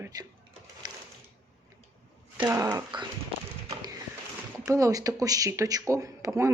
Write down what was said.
Так, купила ось таку щіточку. По-моєму,